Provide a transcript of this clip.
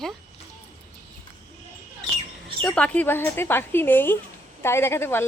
হ্যাঁ, তো পাখির বাসাতে পাখি নেই, তাই দেখাতে পারলাম।